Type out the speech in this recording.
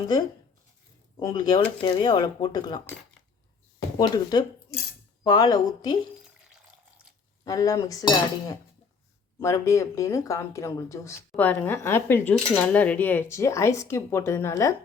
வந்து உங்களுக்கு எவ்வளோ தேவையோ அவ்வளோ போட்டுக்கலாம். போட்டுக்கிட்டு பாலை ஊற்றி நல்லா மிக்சியில் அடிங்க. மறுபடியும் எப்படின்னு காமிக்கிறேன் உங்களுக்கு ஜூஸ். பாருங்கள், ஆப்பிள் ஜூஸ் நல்லா ரெடி ஆயிடுச்சு. ஐஸ் க்யூப் போட்டதுனால.